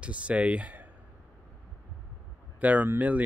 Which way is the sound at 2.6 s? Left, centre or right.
Right.